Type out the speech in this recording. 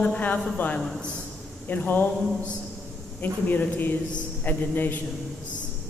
The path of violence in homes, in communities, and in nations.